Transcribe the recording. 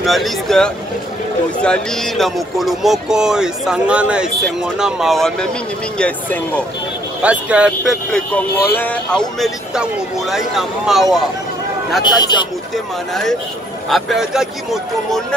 Journaliste, tozali na mokolo moko esangana esengo na mawa, mais mingimingi esengo, parce que peuple congolais aumeli ntango molai na mawa na kati ya motema na ye, aperdaki moto monene.